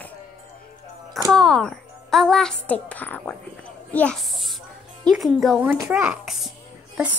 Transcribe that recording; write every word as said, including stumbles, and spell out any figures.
Car, elastic power. Yes, you can go on tracks. But